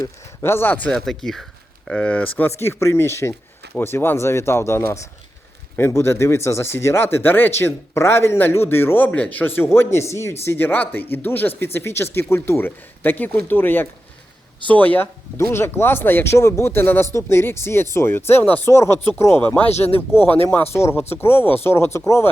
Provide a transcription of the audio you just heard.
Газація таких складських приміщень. Ось Іван завітав до нас. Він буде дивитися за сідірати. До речі, правильно люди роблять, що сьогодні сіють сідірати і дуже специфічні культури. Такі культури, як соя, дуже класна, якщо ви будете на наступний рік сіяти сою. Це в нас сорго цукрове. Майже ні в кого нема сорго цукрового. Сорго цукрове.